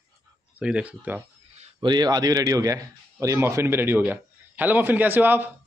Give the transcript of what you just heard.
तो ये देख सकते हो आप। और ये आदि भी रेडी हो गया है और ये मफिन भी रेडी हो गया। हेलो मफिन, कैसे हो आप?